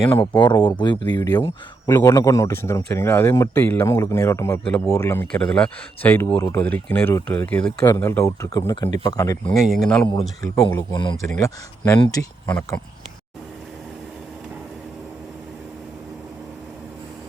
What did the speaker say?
நம்ம போடுற ஒரு புதிய புதிய வீடியோவும் உங்களுக்கு உடனுக்குடன் நோட்டீஸ் தரும், சரிங்களா? அது மட்டும் இல்லாமல் உங்களுக்கு நீரோட்டம் இருப்பதில், போரில் அமைக்கிறதுல, சைடு போர் ஓட்டுவதற்கு, கிணறு வெட்டுவதற்கு, எதுக்காக இருந்தாலும் டவுட் இருக்குது அப்படின்னு கண்டிப்பாக கான்டாக்ட் பண்ணுங்கள். எங்களால் முடிஞ்ச ஹெல்ப்பை உங்களுக்கு பண்ணுவோம், சரிங்களா? நன்றி, வணக்கம்.